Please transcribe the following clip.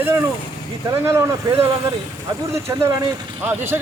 పేదలను, ఈ తెలంగాణలో ఉన్న పేదలందరినీ అభివృద్ధి చెందాలని ఆ దిశగా.